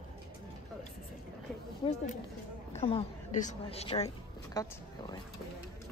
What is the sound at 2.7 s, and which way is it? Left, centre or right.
Speech, left.